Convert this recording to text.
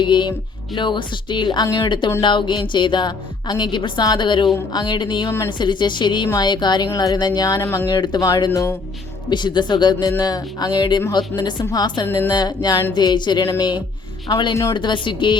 ലോകസൃഷ്ടിയിൽ അങ്ങയോടത്ത് ഉണ്ടാവുകയും ചെയ്ത അങ്ങയ്ക്ക് പ്രസാദകരവും അങ്ങയുടെ നിയമം അനുസരിച്ച് ശരിയുമായ കാര്യങ്ങൾ അറിയുന്ന ജ്ഞാനം അങ്ങയോടത്ത് വാഴുന്നു. വിശുദ്ധ സ്വർഗത്തിൽ നിന്ന് അങ്ങയുടെ മഹത്വത്തിന്റെ സിംഹാസനം നിന്ന് ജ്ഞാനത്തെ അയച്ചുതരണമേ. അവൾ എന്നോടത്ത് വസിക്കുകയും.